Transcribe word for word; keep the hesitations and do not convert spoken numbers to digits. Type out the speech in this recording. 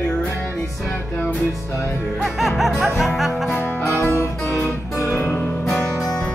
And he sat down beside her. I.